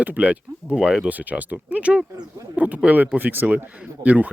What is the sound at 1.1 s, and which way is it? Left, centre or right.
Speech, right.